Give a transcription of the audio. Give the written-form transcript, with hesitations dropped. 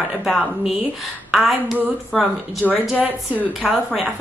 About me, I moved from Georgia to California. I feel